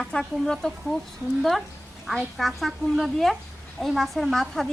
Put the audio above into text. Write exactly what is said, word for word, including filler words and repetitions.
কাঁচা কুমড়ো তো খুব সুন্দর, আর এই কাঁচা কুমড়ো দিয়ে এই মাছের মাথা দিয়ে।